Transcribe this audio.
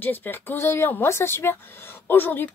J'espère que vous allez bien, moi ça super. Aujourd'hui,